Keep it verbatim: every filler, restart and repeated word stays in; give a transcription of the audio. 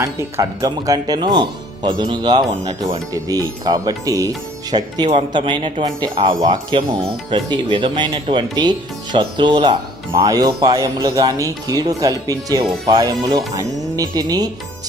ఖడ్గము కంటేను పదునుగా ఉన్నటువంటిది. కాబట్టి శక్తివంతమైనటువంటి ఆ వాక్యము ప్రతి విధమైనటువంటి శత్రువుల మాయోపాయములు కానీ, కీడు కల్పించే ఉపాయములు అన్నిటినీ.